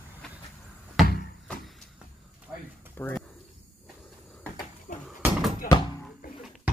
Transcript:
Break.